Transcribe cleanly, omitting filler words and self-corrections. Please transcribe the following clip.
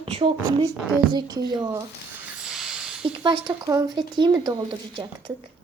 Çok mük gözüküyor. İlk başta konfetiyi mi dolduracaktık?